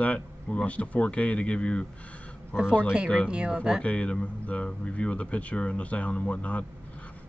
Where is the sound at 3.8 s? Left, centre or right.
Centre.